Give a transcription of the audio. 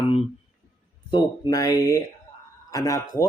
สุขใน อนาคต